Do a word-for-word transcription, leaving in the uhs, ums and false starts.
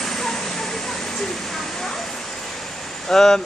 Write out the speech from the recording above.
Um.